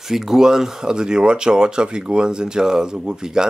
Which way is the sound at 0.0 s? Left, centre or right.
Centre.